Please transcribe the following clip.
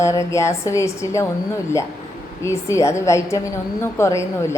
വേറെ ഗ്യാസ് വേസ്റ്റില്ല, ഒന്നുമില്ല. ഈസി. അത് വൈറ്റമിൻ ഒന്നും കുറയുന്നുമില്ല.